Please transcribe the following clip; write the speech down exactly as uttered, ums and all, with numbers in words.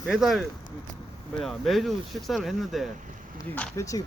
매달 뭐야 매주 식사를 했는데 이게 배치.